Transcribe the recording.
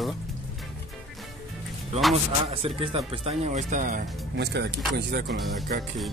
Vamos a hacer que esta pestaña o esta muesca de aquí coincida con la de acá, que